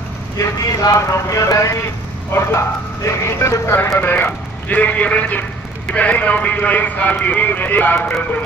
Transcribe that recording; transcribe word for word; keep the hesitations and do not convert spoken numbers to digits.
ये तीस लाख नौकरियां जाएंगी और एक इंटर्नशिप कार्यक्रम रहेगा, जिसे कि अप्रेंटिसशिप पहली नौकरी जो एक साल की होगी उसमें एक लाख रुपए।